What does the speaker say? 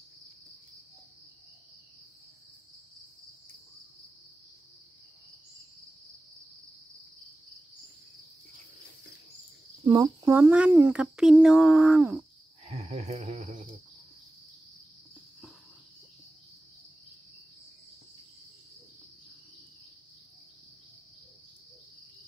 หมกหัวมันครับพี่น้อง